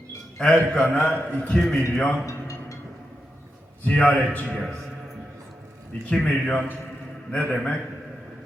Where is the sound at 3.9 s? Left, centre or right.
Centre.